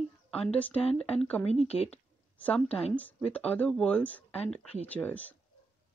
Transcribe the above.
Understand and communicate, sometimes, with other worlds and creatures.